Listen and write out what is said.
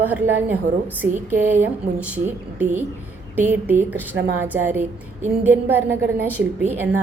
Jawaharlal Nehru, C K M. Munshi, D T T. Krishnamachari. Indian ഭരണഘടനാ ശില്പി.